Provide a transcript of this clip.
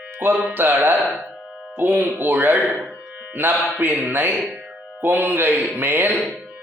கொத்தளர் பூங்குழல் நப்பின்னை கொங்கை மேல்.